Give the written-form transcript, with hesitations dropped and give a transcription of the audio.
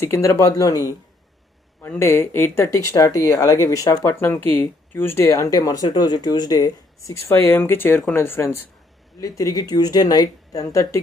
సికింద్రాబాద్లోని Monday 8:30కి start అయ్యి అలాగే విశాఖపట్నంకి Tuesday అంటే మరుసటి రోజు ట్యూస్డే 6:05 AMకి చేరుకున్నది ఫ్రెండ్స్. మళ్ళీ తిరిగి ట్యూస్డే నైట్ 10:30కి.